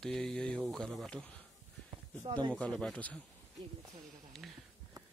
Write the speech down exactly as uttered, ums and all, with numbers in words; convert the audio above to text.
त्यही यही हो उकालो बाटो, एकदम उकालो बाटो छ।